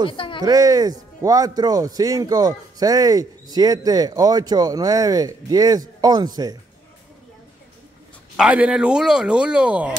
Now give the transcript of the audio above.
3, 4, 5, 6, 7, 8, 9, 10, 11. ¡Ahí viene Lulo, Lulo!